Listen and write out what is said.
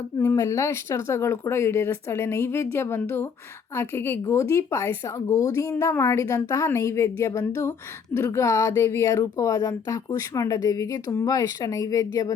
ನಿಮ್ಮೆಲ್ಲ ಇಷ್ಟಾರ್ಥಗಳು ಕೂಡ ಈಡೇರಿಸ್ತಾಳೆ. ನೈವೇದ್ಯ ಬಂದು ಆಕೆಗೆ ಗೋಧಿ ಪಾಯಸ, ಗೋಧಿಯಿಂದ ಮಾಡಿದಂತಹ ನೈವೇದ್ಯ ಬಂದು ದುರ್ಗಾ ದೇವಿಯ ರೂಪವಾದಂತಹ ಕೂಷ್ಮಾಂಡ ದೇವಿಗೆ ತುಂಬ ಇಷ್ಟ. ನೈವೇದ್ಯ.